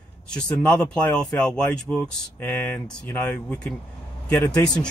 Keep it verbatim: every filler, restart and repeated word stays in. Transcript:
It's just another player off our wage books, and, you know, we can get a decent